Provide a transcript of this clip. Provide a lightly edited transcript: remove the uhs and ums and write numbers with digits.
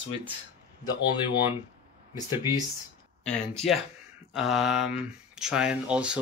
With the only one, Mr. Beast. And yeah, try and also.